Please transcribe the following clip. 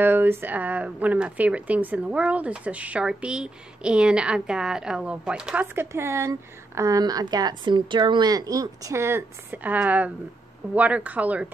One of my favorite things in the world is a Sharpie, and I've got a little white Posca pen. I've got some Derwent Inktense watercolor